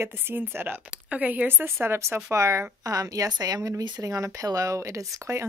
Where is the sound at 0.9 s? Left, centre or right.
Right.